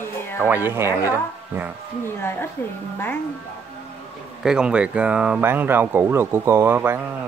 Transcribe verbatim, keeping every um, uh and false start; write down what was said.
Ở ngoài vỉa hè vậy đó. Dạ. Cái gì lời ít thì mình bán. Cái công việc bán rau củ rồi của cô á, bán.